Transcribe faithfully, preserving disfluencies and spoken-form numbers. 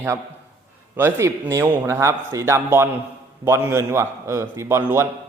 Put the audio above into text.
ครับ ร้อยสิบนิ้วนะครับ สีดำบอลบอลเงินว่ะเออสีบอลล้วน